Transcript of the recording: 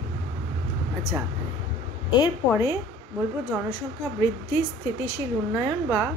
আচ্ছা, এরপরে বলবো জনসংখ্যা বৃদ্ধি, স্থিতিশীল উন্নয়ন বা